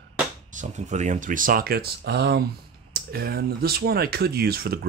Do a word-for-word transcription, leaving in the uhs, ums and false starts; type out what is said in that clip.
Something for the M three sockets. Um, and this one I could use for the